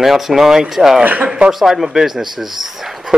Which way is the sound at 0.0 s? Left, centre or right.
Centre.